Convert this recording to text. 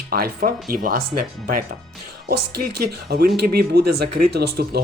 Альфа і, власне, бета. Оскільки Rinkeby буде закрито наступного.